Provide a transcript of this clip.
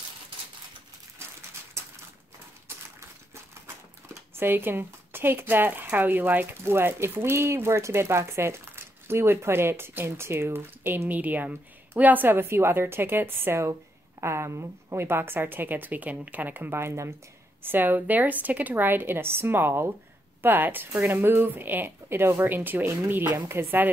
So you can take that how you like. But if we were to bid box it, we would put it into a medium. We also have a few other tickets, so when we box our tickets, we can kind of combine them. So there's Ticket to Ride in a small, but we're going to move it over into a medium because that